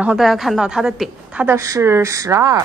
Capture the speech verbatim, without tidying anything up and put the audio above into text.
然后大家看到它的顶，它的是十二。